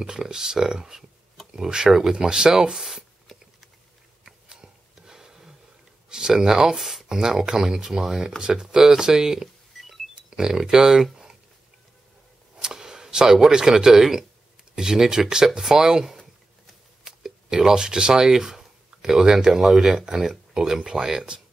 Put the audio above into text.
We'll share it with myself. Send that off, and that will come into my Z30. There we go. So what it's going to do is you need to accept the file. It will ask you to save. It will then download it, and it will then play it.